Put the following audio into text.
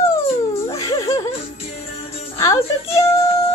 아우, 귀여워.